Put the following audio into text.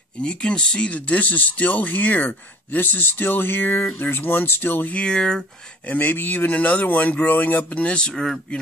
And you can see that this is still here. This is still here. There's one still here. And maybe even another one growing up in this, or,